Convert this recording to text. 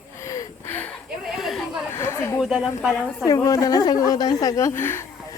Si Buddha lang palang sagot. Si Buddha lang sagot ang sagot.